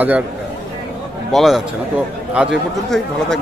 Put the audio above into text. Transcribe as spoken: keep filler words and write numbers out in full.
বাজার বলা যাচ্ছে না। তো আজ এ পর্যন্তই, ভালো থাকবেন।